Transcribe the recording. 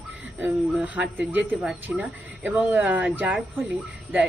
হাঁটতে যেতে পারছি না এবং যার ফলে।